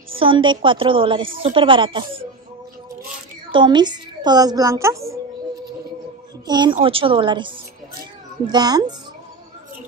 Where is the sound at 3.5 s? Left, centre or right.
Centre.